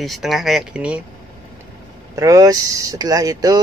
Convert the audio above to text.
Di setengah kayak gini. Terus setelah itu